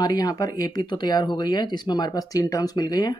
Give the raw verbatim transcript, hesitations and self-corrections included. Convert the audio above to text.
हमारी यहाँ पर ए पी तो तैयार हो गई है, जिसमें हमारे पास तीन टर्म्स मिल गई हैं।